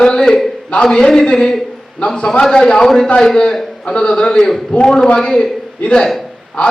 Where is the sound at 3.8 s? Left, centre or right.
Left.